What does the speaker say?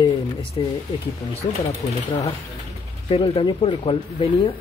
Este equipo, ¿listo? Para poderlo trabajar. Pero el daño por el cual venía.